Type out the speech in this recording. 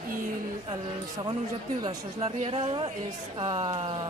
I el segon objectiu de SOS La Rierada és